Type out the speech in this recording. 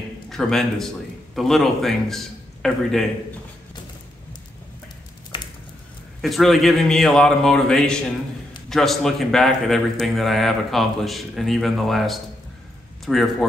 Tremendously. The little things every day. It's really giving me a lot of motivation just looking back at everything that I have accomplished, and even the last 3 or 4